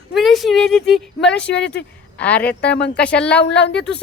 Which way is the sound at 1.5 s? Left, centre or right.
Left.